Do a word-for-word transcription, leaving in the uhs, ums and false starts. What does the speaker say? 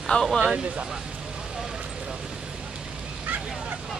I want one.